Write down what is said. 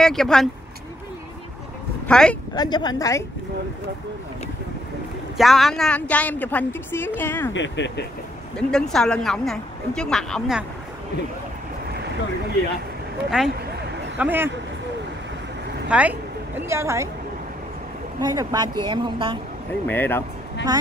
Chụp hình. Thủy, lên chụp hình Thủy. Chào anh trai em chụp hình chút xíu nha. Đứng sau lưng ổng nè, đứng trước mặt ổng nè. Có gì hả? Đây, come here. Thủy, đứng vô Thủy. Thấy được ba chị em không ta? Thấy mẹ đâu? Thấy.